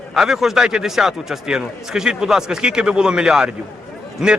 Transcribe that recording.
А ви хоч дайте десяту частину. Скажіть, будь ласка, скільки би було мільярдів? Не.